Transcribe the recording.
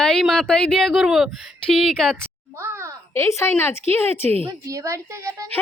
এই মাথায় দিয়ে ঘুরবো, ঠিক আছে। এই সাইনাজ, কি হয়েছে? বিয়ে বাড়িতে যাবেন?